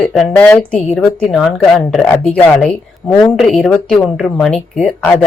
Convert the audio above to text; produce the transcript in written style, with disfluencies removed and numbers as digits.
2024 அன்று அதிகாலை 3:21 மணிக்கு அது.